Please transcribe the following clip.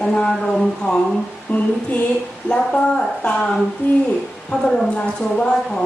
ตนารมณ์ของมูลนิธิ แล้วก็ตามที่พระบรมราโชวาทของ